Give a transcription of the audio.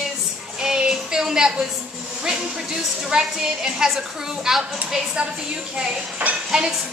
Is a film that was written, produced, directed, and has a crew based out of the UK. And it's